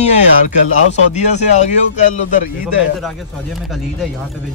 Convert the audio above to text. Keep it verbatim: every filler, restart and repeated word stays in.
है यार, कल आप सऊदीया से आ गए हो, कल उधर ईद है। इधर आगे सऊदीया में कल ईद है, यहाँ पे।